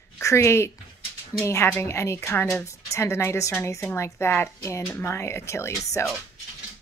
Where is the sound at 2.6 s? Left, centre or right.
Left.